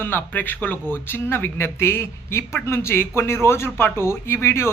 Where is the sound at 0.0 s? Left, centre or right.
Left.